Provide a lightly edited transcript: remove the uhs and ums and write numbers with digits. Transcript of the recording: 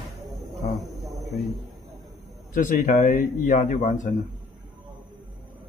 好，可以，这是一台液压就完成了。